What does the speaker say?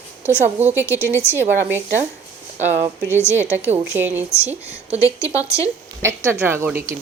তো সবগুলোকে কেটে নিচ্ছি। এবার আমি একটা পেরেজে এটাকে উঠিয়ে নিচ্ছি। তো দেখতেই পাচ্ছেন একটা ড্রাগনই কিন্তু।